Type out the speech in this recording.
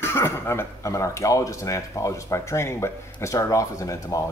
I'm an archaeologist and anthropologist by training, but I started off as an entomologist.